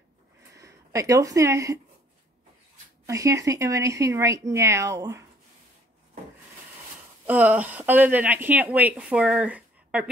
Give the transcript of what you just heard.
I don't think I can't think of anything right now. Other than I can't wait for our